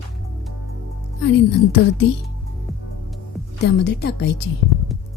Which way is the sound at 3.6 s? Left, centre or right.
Left.